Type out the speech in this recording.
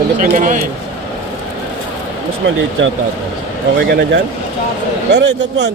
Ano pa naman? Mas maliit yata ito. Okay ka na dyan? Pare, that one.